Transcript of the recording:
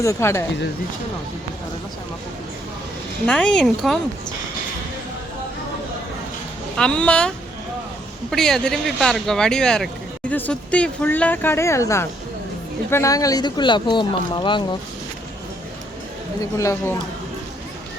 கடை. Nein, kommt. அம்மா இப்படியா திரும்பி பாருங்க, வடிவா இருக்கு. இது சுத்தி ஃபுல்லா கடைகள் தான். இப்போ நாங்கள் இதுக்குள்ள போவோம் அம்மா, வாங்க இதுக்குள்ள போவோம்.